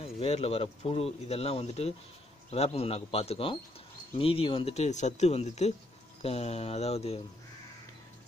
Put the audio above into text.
வேரில் வர புழு இதெல்லாம் வந்துட்டு வேப்ப புண்ணாக்கு பார்த்துக்கும். மீதி வந்துட்டு சத்து வந்துட்டு அதாவது.